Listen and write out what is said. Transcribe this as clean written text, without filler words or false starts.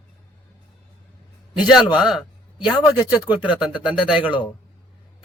ನಿಜ ಅಲ್ವಾ? ಯಾವಾಗ ಎಚ್ಚೆತ್ಕೊಳ್ತೀರಾ ತಂದೆ ತಾಯಿಗಳು?